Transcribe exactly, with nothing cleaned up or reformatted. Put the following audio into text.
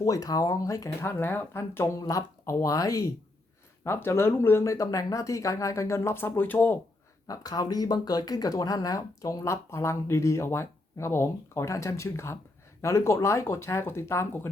ถ้วยทองให้แก่ท่านแล้ว ท่านจงรับเอาไว้ ครับเจริญรุ่งเรืองในตำแหน่งหน้าที่การงานการเงินรับทรัพย์รวยโชคครับข่าวดีบังเกิดขึ้นกับตัวท่านแล้ว จงรับพลังดีๆเอาไว้นะครับผมขอให้ท่านแช่มชื่นครับอย่าลืมกดไลค์กดแชร์กดติดตามกดกระ